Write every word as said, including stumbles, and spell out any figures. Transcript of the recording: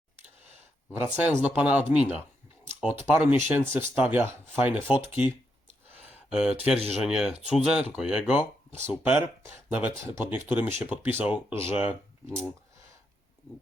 Wracając do pana admina. Od paru miesięcy wstawia fajne fotki. E, Twierdzi, że nie cudze, tylko jego. Super. Nawet pod niektórymi się podpisał, że mm,